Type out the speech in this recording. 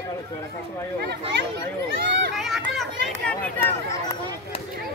Kalau juara satu ayo, pelan-pelan ayo. Awas, awas, awas.